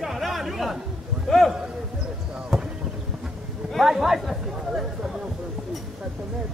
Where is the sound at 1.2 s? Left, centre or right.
Centre.